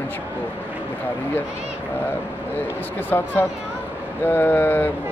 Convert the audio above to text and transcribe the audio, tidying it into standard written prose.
को दिखा रही है। इसके साथ साथ।